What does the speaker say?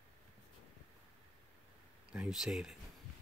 Now you save it.